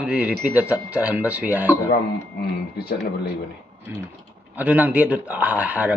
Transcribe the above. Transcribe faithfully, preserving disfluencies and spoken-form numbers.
ꯔꯤꯄꯤꯠꯇ ꯆꯠꯍꯟꯕꯁꯨ ꯌꯥꯏꯕ꯫ ꯄ꯭ꯔꯣꯒ꯭ꯔꯥꯝ ꯎꯝ ꯆꯠꯅꯕ ꯂꯩꯕꯅꯦ꯫ ꯎꯝ ꯑꯗꯨ ꯅꯪ ꯗꯦꯠꯇꯨ ꯍꯥꯏꯔ꯫